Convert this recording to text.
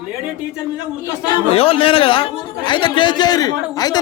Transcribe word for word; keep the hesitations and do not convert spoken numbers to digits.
Lady teacher మీద ఉరికొస్తాను. ఎవరు? నేనే కదా. అయితే కేసు చేయరు అయితే.